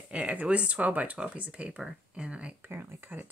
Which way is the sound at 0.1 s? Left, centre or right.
Right.